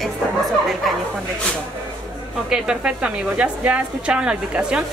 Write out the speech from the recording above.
Estamos sobre el Callejón de Girón. Ok, perfecto, amigos, ya escucharon la ubicación.